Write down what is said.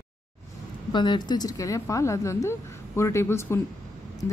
இப்போ அதை எடுத்து வச்சுருக்கேன் இல்லையா பால், அதில் வந்து 1 டேபிள் ஸ்பூன் இந்த